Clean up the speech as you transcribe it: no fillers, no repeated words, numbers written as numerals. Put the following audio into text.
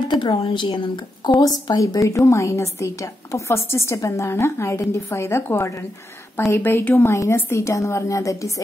അടുത്ത പ്രോബ്ലം ചെയ്യാം നമുക്ക്. Cos pi by 2 minus theta. അപ്പോൾ ഫസ്റ്റ് സ്റ്റെപ്പ് എന്താണ്? Identify the quadrant. Pi by 2 minus theta എന്ന് പറഞ്ഞാൽ that is